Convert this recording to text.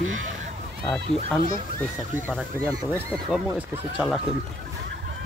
Aquí ando, pues aquí para que vean todo esto, cómo es que se echa la gente.